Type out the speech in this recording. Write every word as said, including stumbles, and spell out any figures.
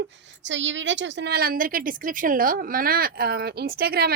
So ఈ video చూస్తున్న వాళ్ళందరికీ డిస్క్రిప్షన్లో మన ఇన్స్టాగ్రామ్.